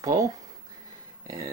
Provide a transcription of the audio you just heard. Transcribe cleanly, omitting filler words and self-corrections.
Pole. And